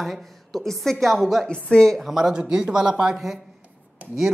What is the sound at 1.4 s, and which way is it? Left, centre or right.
Speech, centre.